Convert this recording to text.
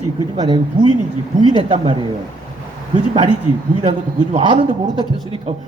거짓말이에요. 부인이지. 부인했단 말이에요. 거짓말이지. 부인한 것도 거짓말. 아는데 모른다 했으니까.